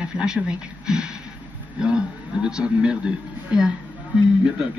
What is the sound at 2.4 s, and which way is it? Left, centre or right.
Speech, centre.